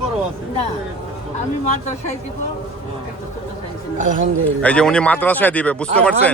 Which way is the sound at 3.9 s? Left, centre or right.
Right.